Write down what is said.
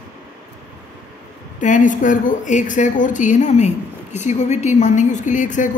Ten square को एक सेक और चाहिए ना हमें, किसी को भी टी मानेंगे उसके लिए एक सेक।